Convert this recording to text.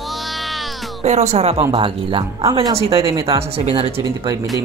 Pero sa harapang bahagi lang. Ang kanyang seat height ay may taas sa 775 mm.